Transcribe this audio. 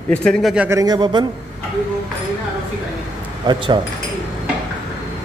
Steering का क्या करेंगे अब अपन? अभी वो करेंगे ना, ROC करेंगे। अच्छा।